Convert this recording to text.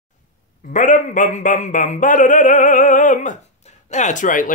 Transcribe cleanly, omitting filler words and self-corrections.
Ba-dum bum bum bum ba-da-da-dum. That's right,